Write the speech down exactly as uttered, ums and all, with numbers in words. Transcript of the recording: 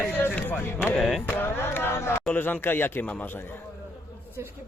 Okej. Koleżanka jakie ma marzenie? Ciężkie.